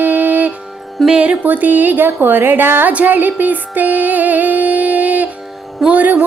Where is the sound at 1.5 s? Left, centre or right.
Right.